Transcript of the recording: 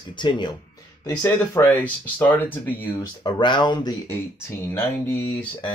Continue. They say the phrase started to be used around the 1890s.